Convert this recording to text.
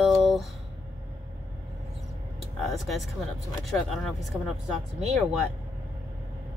This guy's coming up to my truck. I don't know if he's coming up to talk to me or what.